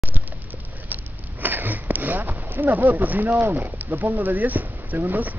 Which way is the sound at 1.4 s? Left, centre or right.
Right.